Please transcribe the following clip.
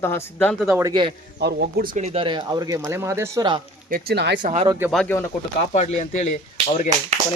ಸಿದ್ಧಾಂತದ ಒಳಗೆ ಅವರು ಒಗ್ಗೂಡಿಸ್ಕೊಂಡಿದ್ದಾರೆ. ಅವರಿಗೆ ಮಲೆಮಹದೇಶ್ವರ ಹೆಚ್ಚಿನ ಆಯುಷ ಆರೋಗ್ಯ ಭಾಗ್ಯವನ್ನು ಕೊಟ್ಟು ಕಾಪಾಡಲಿ ಅಂತೇಳಿ ಅವರಿಗೆ.